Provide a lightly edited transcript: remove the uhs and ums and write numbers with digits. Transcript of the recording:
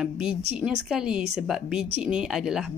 Bijinya sekali, sebab biji ni adalah